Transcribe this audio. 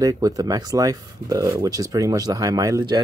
With the MaxLife, which is pretty much the high mileage.